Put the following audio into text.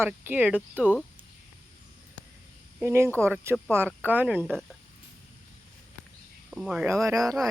പറക്കിയെടുത്തു. ഇനിയും കുറച്ച് പറക്കാനുണ്ട്. മഴ വരാറായി.